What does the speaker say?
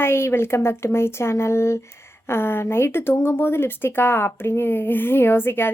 Hi, welcome back to my channel. Night தூங்கும்போது லிப்ஸ்டிக்கா அப்படின்னு யோசிக்காதீங்க.